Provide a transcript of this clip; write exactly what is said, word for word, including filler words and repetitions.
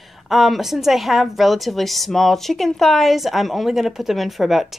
Um, since I have relatively small chicken thighs, I'm only gonna put them in for about